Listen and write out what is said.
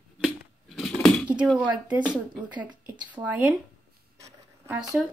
You can do it like this so it looks like it's flying. Also,